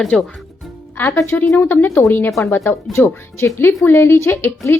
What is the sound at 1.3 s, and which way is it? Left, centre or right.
Speech, left.